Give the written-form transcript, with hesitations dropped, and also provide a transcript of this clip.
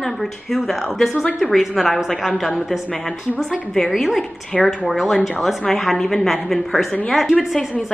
Number two though, this was like the reason that I was like, I'm done with this man. He was like very like territorial and jealous, and I hadn't even met him in person yet. He would say something, he's